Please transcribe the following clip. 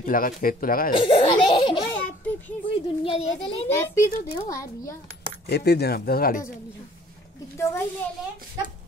लगा खेत तो लगा है। अरे हैप्पी पूरी दुनिया दे दे ले। हैप्पी तो दो यार भैया। एक पीस देना 10 वाली। कितनों का ही ले ले।